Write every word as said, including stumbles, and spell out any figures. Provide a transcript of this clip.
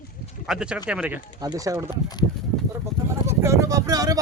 अध्यक्षाकडे camera घ्या. अध्यक्ष. अरे बापरे, अरे.